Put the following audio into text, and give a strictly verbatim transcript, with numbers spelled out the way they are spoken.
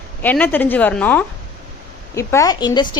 எண்ணெய் திரிஞ்சு வரணும். இப்போ இந்த.